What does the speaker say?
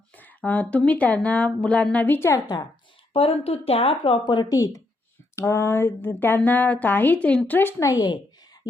तुम्ही त्यांना मुलांना विचारता, परंतु त्या प्रॉपर्टीत त्यांना काहीच इंटरेस्ट नाही आहे.